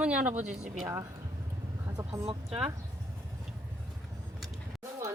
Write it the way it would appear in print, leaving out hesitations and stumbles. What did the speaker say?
할머니 할아버지 집이야. 가서 밥 먹자.